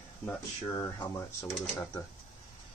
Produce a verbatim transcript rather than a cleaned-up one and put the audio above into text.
I'm not sure how much, so we'll just have to.